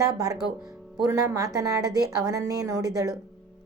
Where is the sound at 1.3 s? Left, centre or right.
Right.